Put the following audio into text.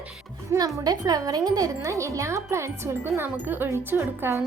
നമ്മുടെ ഫ്ലവറിങ് തരുന്ന എല്ലാ പ്ലാന്റ്സുകൾക്കും നമുക്ക് ഒഴിച്ചു കൊടുക്കാവുന്ന.